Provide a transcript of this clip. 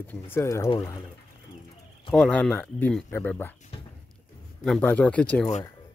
Sɛ yɛ hall ha no. Hall ha na beam ɛbɛba. Na mpakyɛw, kitchen hɔ.